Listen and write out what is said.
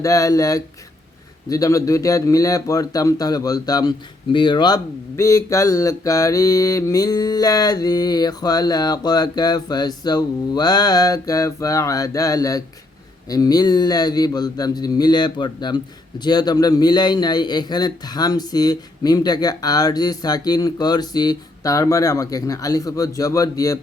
যদি আমরা দুইটা আয়াত মিলে পড়তাম তাহলে বলতাম বিরব্বিকাল কারীমিল্লাযী খালাকাকা ফাসাওয়াকা ফাআদালাক। মিল্লাযী বলতাম যদি মিলে পড়তাম। যেহেতু আমরা মিলাই নাই, এখানে থামছি, মিমটাকে আরজি সাকিন করছি, তার মানে আমাকে এখানে আলিফের উপর জবর দিয়ে।